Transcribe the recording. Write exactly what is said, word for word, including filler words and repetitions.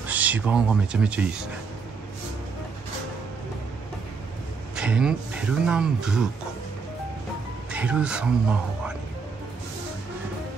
指板がめちゃめちゃいいですね。ペンペルナンブーコ、ペルー産マホガニ。